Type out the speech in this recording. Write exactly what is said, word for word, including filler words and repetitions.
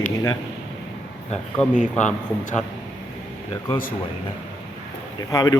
อย่างนี้นะ อ่ะก็มีความคมชัด แล้วก็สวยนะ เดี๋ยวพาไปดู